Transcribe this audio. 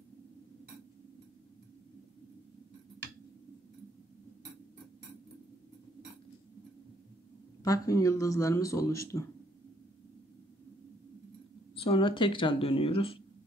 Bakın yıldızlarımız oluştu. Sonra tekrar dönüyoruz.